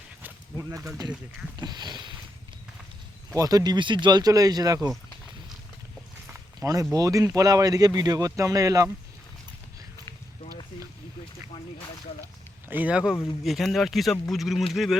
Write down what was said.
বন্যার জল ছেড়েছে। কত ডিবিসির জল চলে এসেছে দেখো। অনেক বহুদিন পরে আবার এদিকে ভিডিও করতে আমরা এলাম। তোমাদের সেই রিকোয়েস্টে পান্নি ঘাটার জলা। এই দেখো, এখান থেকে আবার কী সব বুজগুড়ি মুজগুড়ি বেরো।